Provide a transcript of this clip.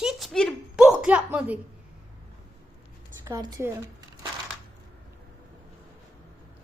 Hiçbir bok yapmadık. Çıkartıyorum.